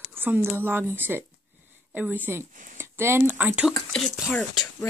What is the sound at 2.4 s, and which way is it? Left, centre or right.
Speech, right.